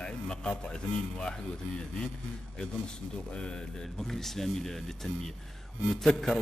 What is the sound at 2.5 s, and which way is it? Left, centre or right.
A man's voice, centre.